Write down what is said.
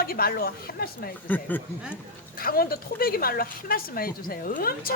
말로 한 말씀만 해주세요. 응? 강원도 토백이 말로 한 말씀만 해주세요. 엄청.